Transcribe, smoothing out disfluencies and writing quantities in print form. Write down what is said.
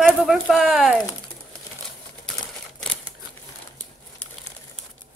5 over 5.